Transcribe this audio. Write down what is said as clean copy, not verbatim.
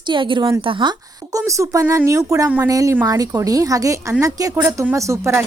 ಆಗಿರುವಂತಹ ಕುಕುಮ್ ಸೂಪನ್ನು ನೀವು ಕೂಡ ಮನೆಯಲ್ಲಿ ಮಾಡಿಕೊಡಿ. ಹಾಗೆ ಅನ್ನಕ್ಕೆ ಕೂಡ ತುಂಬ ಸೂಪರಾಗಿ.